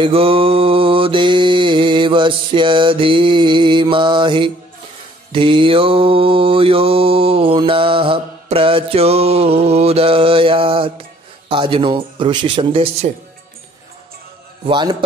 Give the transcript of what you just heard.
ભર્ગો દેવસ્ય ધીમહિ ધિયો યો નઃ પ્રચોદયાત. આજનો ઋષિ સંદેશ છે. વાન.